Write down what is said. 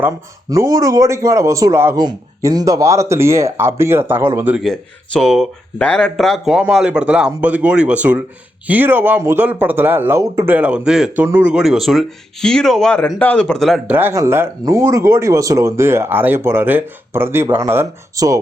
படம் 100 கோடிக்கு மேலே வசூல் ஆகும் இந்த வாரத்திலேயே அப்படிங்கிற தகவல் வந்திருக்கு. ஸோ டைரக்டராக கோமாளி படத்தில் 50 கோடி வசூல், ஹீரோவாக முதல் படத்தில் லவ் டுடேல வந்து 90 கோடி வசூல், ஹீரோவாக ரெண்டாவது படத்தில் டிராகனில் 100 கோடி வசூலை வந்து அடைய போகிறாரு பிரதீப் ரங்கநாதன். ஸோ